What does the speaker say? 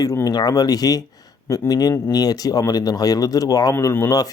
Min amelihi. Müminin niyeti amelinden hayırlıdır. Ve amelul.